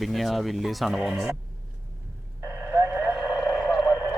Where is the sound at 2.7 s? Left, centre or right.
Right.